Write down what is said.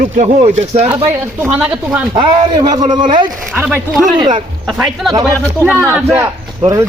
লোকটা কই দেখছেন? আরে ভাই, তুফান আগে তুফান। আরে পাগল বলে। আরে ভাই, তুফান আগে। ফাইতে না তো ভাই, আপনি তুফান না। আচ্ছা, তোরা।